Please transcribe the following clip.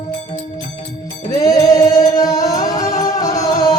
रे.